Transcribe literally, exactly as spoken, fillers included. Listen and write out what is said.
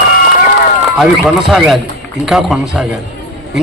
అవి కొనసాగాలి, ఇంకా కొనసాగాలి.